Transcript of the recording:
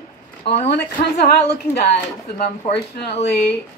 Only when it comes to hot looking guys, and unfortunately,